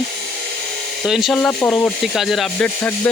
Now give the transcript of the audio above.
তো ইনশাল্লাহ পরবর্তী কাজের আপডেট থাকবে।